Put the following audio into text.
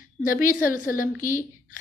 नबी सल्लल्लाहु अलैहि वसल्लम की।